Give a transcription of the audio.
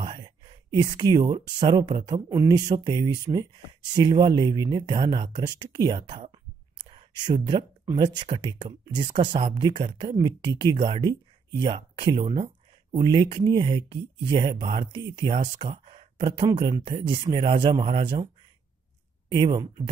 है। इसकी ओर सर्वप्रथम 1923 में सिल्वा लेवी ने ध्यान आकृष्ट किया था। शूद्रक मृच्छकटिकम, जिसका शाब्दिक अर्थ है मिट्टी की गाड़ी या खिलौना। उल्लेखनीय है कि यह भारतीय इतिहास का प्रथम ग्रंथ है जिसमें राजा महाराजाओं एवं।